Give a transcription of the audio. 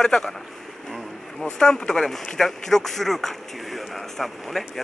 れたかな。もうスタンプとかでも既読スルーかっていうようなスタンプもね、や。